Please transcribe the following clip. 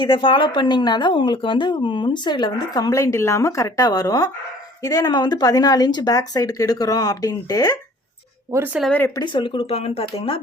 இதை ஃபாலோ பண்ணிங்கன்னா தான் உங்களுக்கு வந்து முன் சைடில் வந்து கம்ப்ளைண்ட் இல்லாமல் கரெக்டாக வரும். இதே நம்ம வந்து 14 இன்ச் பேக் சைடுக்கு எடுக்கிறோம் அப்படின்ட்டு ஒரு சில பேர் எப்படி சொல்லிக் கொடுப்பாங்கன்னு பார்த்தீங்கன்னா,